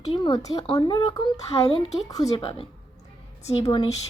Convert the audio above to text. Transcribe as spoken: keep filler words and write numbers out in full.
মধ্যে অন্যরকম থাইল্যান্ডকে খুঁজে পাবেন। জীবনের।